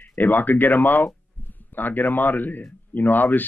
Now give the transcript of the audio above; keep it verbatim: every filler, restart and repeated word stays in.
If I could get him out, I'll get him out of there. You know, obviously.